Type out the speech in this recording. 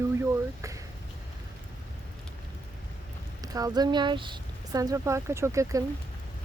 New York. Kaldığım yer Central Park'a çok yakın.